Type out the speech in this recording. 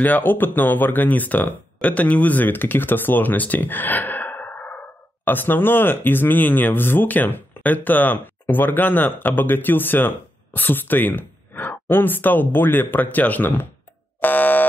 Для опытного варганиста это не вызовет каких-то сложностей. Основное изменение в звуке – это у варгана обогатился сустейн. Он стал более протяжным.